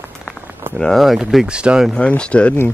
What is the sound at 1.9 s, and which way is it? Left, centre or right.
Speech, centre.